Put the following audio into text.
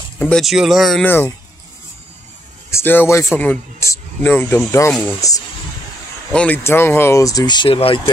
I bet you'll learn now. Stay away from them dumb ones. Only dumb hoes do shit like that.